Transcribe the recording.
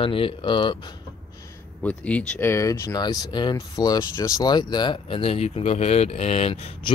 It up with each edge nice and flush, just like that, and then you can go ahead and